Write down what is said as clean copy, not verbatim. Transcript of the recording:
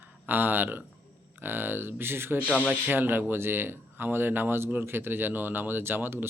আর বিশেষ করে একটু আমরা খেয়াল রাখবো যে আমাদের নামাজগুলোর ক্ষেত্রে যেন নামাজের জামাতগুলো।